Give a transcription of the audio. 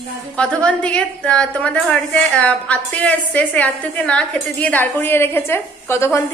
কতক্ষণ থেকে তোমাদের বাড়িতে আত্মীয় এসছে, সেই আত্মীয়কে না খেতে দিয়ে দাঁড় করিয়ে রেখেছে কতক্ষণ।